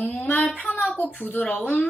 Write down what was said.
정말 편하고 부드러운